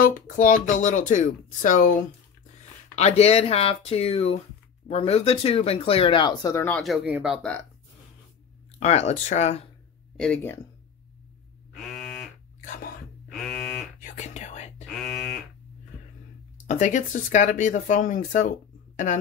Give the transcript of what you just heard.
Clogged the little tube. So I did have to remove the tube and clear it out. So they're not joking about that. All right, let's try it again. Come on. You can do it. I think it's just got to be the foaming soap. And I